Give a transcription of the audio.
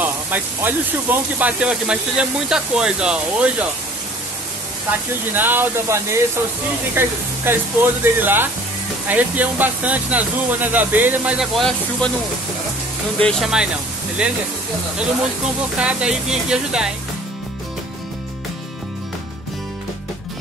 Ó, mas olha o chuvão que bateu aqui, mas tudo é muita coisa, ó. Hoje, ó, tá aqui o Dinaldo, a Vanessa, o Sidney com a esposa dele lá. Arrepiamos bastante nas uvas, nas abelhas, mas agora a chuva não deixa mais não, beleza? Todo mundo convocado aí, vem aqui ajudar, hein?